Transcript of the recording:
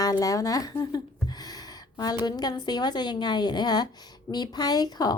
านแล้วนะ มาลุ้นกันซิว่าจะยังไงนะคะ มีไพ่ของ